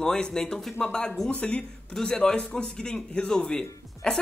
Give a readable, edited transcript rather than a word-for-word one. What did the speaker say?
Vilões, né? Então fica uma bagunça ali para os heróis conseguirem resolver. Essa